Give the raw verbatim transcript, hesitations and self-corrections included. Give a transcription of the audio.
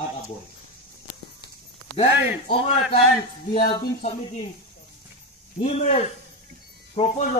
Aboi. Wherein over time we have been submitting numerous proposals.